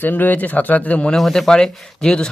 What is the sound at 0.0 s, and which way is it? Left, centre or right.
A man's voice, left.